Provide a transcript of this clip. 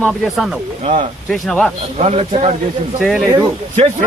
మాఫీ చేస్తాను చేసినావా? 2 లక్షల కాడ చేసింది. చేయలేదు. చేసిన.